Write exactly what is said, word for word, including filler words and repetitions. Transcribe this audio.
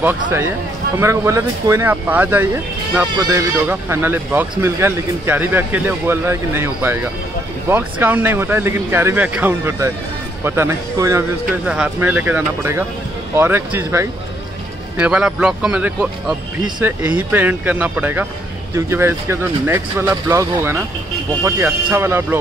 Box चाहिए, तो मेरे को बोले थे कोई नहीं आप आ जाइए मैं आपको दे भी दूंगा। फाइनली बॉक्स मिल गया, लेकिन कैरी बैग के लिए बोल रहा है कि नहीं हो पाएगा। बॉक्स काउंट नहीं होता है लेकिन carry bag count होता है, पता नहीं। कोई ना, अभी उसको ऐसे हाथ में ही लेके जाना पड़ेगा। और एक चीज़ भाई, ये वाला ब्लॉग को मेरे को अभी से यहीं पे एंड करना पड़ेगा, क्योंकि भाई इसके जो नेक्स्ट वाला ब्लॉग होगा ना बहुत ही अच्छा वाला ब्लॉग।